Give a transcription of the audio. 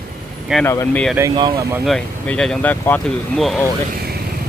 Nghe nói bánh mì ở đây ngon là mọi người. Bây giờ chúng ta qua thử mua ổ đây.